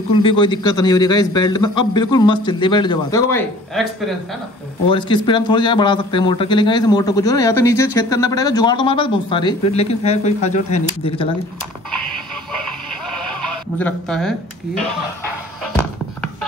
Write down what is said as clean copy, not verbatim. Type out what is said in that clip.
बिल्कुल भी कोई दिक्कत नहीं हो रही है इस बेल्ट में, अब बिल्कुल मस्त चल रही है बेल्ट। जब देखो भाई एक्सपीरियंस है ना। और इसकी स्पीड हम थोड़ी ज़्यादा बढ़ा सकते हैं मोटर के, लेकिन इस मोटर को जो है या तो नीचे छेद करना पड़ेगा, जुगाड़ तो हमारे पास बहुत सारे स्पीड, लेकिन खैर कोई खास जरूरत है नहीं। देख चला गया, मुझे लगता है कि।